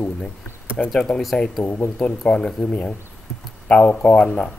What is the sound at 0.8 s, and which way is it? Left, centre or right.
Speech, centre.